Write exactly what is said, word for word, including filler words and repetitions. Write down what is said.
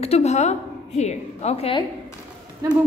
نكتبها here. Okay. Number.